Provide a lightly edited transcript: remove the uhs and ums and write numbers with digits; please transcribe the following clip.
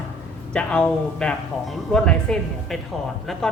จะเอาแบบของลวดลายเส้นเนี่ยไปถอดแล้วก็